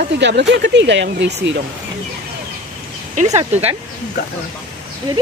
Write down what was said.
Tiga, berarti yang ketiga yang berisi dong. Ini satu kan? Enggak. Jadi.